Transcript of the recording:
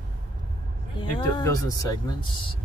Yeah. It goes in segments.